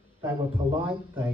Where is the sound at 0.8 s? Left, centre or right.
Centre.